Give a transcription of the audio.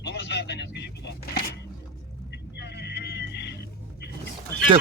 Номер звернення, скажіть, будь ласка.